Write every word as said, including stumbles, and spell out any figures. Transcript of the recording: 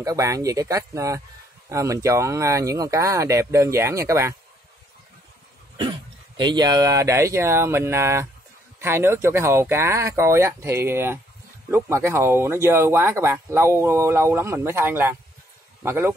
Các bạn về cái cách mình chọn những con cá đẹp đơn giản nha các bạn. Thì giờ để cho mình thay nước cho cái hồ cá coi á, thì lúc mà cái hồ nó dơ quá các bạn, lâu lâu lắm mình mới thay một lần. Mà cái lúc